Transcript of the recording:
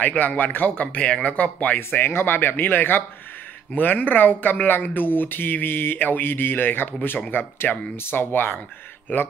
กลางวันเข้ากำแพงแล้วก็ปล่อยแสงเข้ามาแบบนี้เลยครับ เหมือนเรากำลังดูทีวี LED เลยครับคุณผู้ชมครับแจ่มสว่างแล้ว